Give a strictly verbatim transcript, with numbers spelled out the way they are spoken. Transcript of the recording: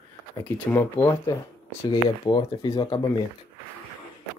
Aqui tinha uma porta, tirei a porta, fiz o acabamento.